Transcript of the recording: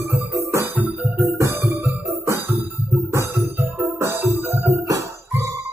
(no speech)